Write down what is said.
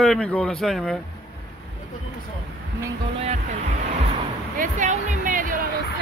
El mingolo, enséñame. Mingolo es aquel. Ese a 1,5 la docena.